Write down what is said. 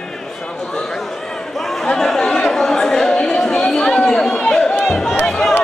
На татами дополнительное время 2 минуты.